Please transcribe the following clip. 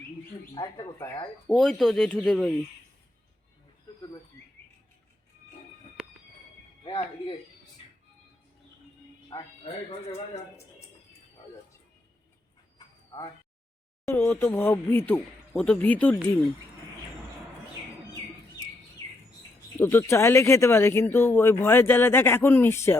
ওই তো জেঠুদের বাড়ি। ও তো ভীতু, ও তো ভীতুর ডিম। ও তো চাইলে খেতে পারে, কিন্তু ওই ভয়ের জ্বালা দেখ এখন মিশছে।